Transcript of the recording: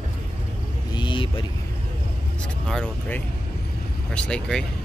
Yeah, buddy. It's Nardo gray or slate gray.